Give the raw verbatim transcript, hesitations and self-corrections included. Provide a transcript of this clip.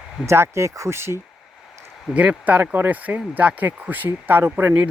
যাকে খুশি গ্রেপ্তার করেছে, যাকে খুশি তার উপরে।